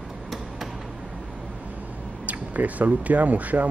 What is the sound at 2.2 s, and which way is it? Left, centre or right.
Speech, right.